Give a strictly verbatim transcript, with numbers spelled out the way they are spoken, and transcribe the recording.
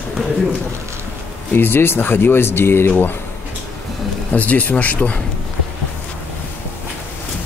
И здесь находилось дерево. А здесь у нас что?